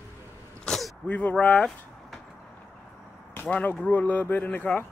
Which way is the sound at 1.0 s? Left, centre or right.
Centre.